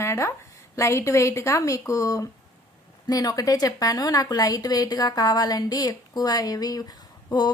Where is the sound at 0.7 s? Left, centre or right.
Left.